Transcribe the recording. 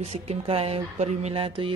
सिक्किम का है, ऊपर ही मिला है। तो ये।